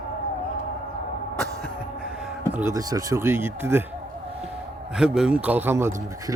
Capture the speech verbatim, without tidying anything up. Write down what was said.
Arkadaşlar çok iyi gitti de ben kalkamadım.